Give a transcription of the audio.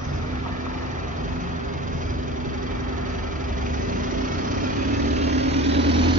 (no speech)